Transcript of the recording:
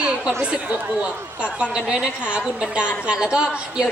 ความรู้สึกบวกๆฝากฟังกันด้วยนะคะ บุญบันดาลค่ะ แล้วก็เดี๋ยว